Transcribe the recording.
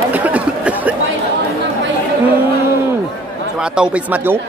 ស្វាតោពីស្មាត់យូ។